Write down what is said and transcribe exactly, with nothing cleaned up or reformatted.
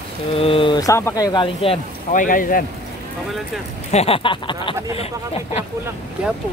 So, saan pa kayo galing, sir? Okay kayo, sir? Okay lang, sir. Sa Manila pa kami, Quiapo lang. Quiapo.